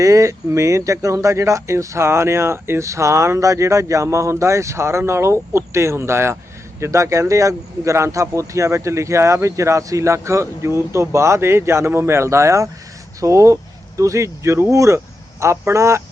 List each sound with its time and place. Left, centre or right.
0.0 s speech: right